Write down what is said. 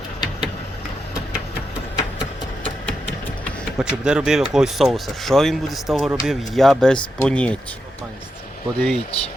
Коротше, буде робив якогось соуса. Що він буде з того робив, я без поняття. Подивіться.